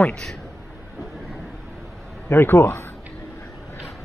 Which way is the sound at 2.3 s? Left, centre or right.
Left.